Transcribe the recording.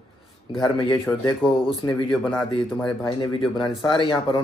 घर में ये शोर, देखो उसने वीडियो बना दी, तुम्हारे भाई ने वीडियो बना दी, सारे यहाँ पर।